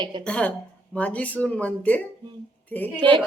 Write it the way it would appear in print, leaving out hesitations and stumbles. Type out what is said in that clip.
माझी सून म्हणते ते. ते.